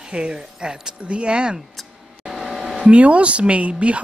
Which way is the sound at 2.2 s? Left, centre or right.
Centre.